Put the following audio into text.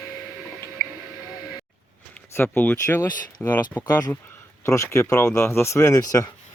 Це вийшло. Зараз покажу. Трошки, правда, засвинився.